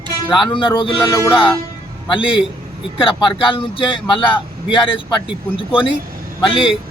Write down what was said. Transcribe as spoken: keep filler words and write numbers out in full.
రానున్న రోజులలో కూడా మళ్ళీ ఇక్కడ పరకాల నుంచే మళ్ళా బీఆర్ఎస్ పార్టీ పుంజుకొని మళ్ళీ.